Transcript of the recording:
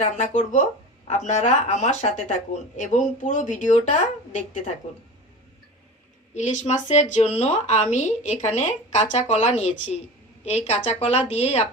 রান্না করব। আপনারা আমার সাথে থাকুন এবং পুরো ভিডিওটা দেখতে থাকুন। ইলিশ মাছের জন্য আমি এখানে কাঁচা কলা নিয়েছি। এই কাঁচা কলা দিয়েই।